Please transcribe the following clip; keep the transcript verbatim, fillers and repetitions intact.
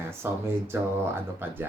So medyo ano pa dyan.